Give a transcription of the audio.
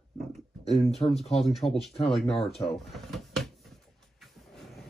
In terms of causing trouble, she's kind of like Naruto.